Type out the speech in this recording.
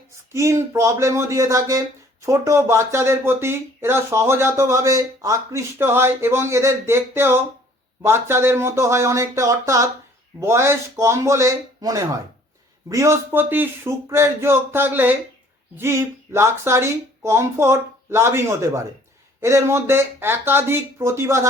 Skin প্রবলেমও দিয়ে থাকে। ছোট বাচ্চাদের প্রতি এরা সহজাতভাবে আকৃষ্ট হয় এবং এদের দেখতেও বাচ্চাদের মতো হয় অনেকটা, অর্থাৎ বয়স কম বলে মনে হয়। বৃহস্পতি শুক্রের যোগ থাকলে জীব luxury, comfort loving হতে পারে। এদের মধ্যে একাধিক প্রতিভা।